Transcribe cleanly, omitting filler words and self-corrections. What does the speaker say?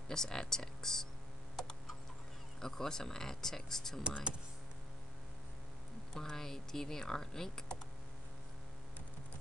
Let's add text. Of course, I'm gonna add text to my DeviantArt link.